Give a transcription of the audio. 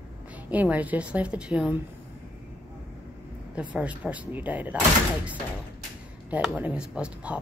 Anyways, just left the gym. The first person you dated, I would think so. That wasn't even supposed to pop.